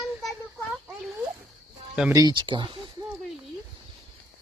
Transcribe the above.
Далеко ліс. Там річка. Сосновий ліс.